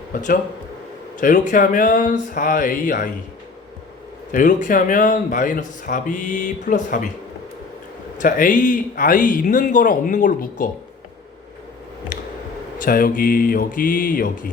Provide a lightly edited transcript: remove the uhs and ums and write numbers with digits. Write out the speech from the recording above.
맞죠? 자, 이렇게 하면 4ai. 자, 이렇게 하면 마이너스 4b 플러스 4b. 자, a, i 있는 거랑 없는 걸로 묶어. 자, 여기, 여기, 여기.